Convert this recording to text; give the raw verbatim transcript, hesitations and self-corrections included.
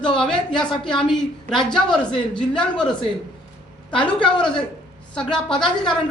व्हावेत यासाठी आम्ही राज्यावर असेल, जिल्ह्यांवर असेल, तालुक्यावर असेल, सगळ्या पदाधिकाऱ्यांकडे.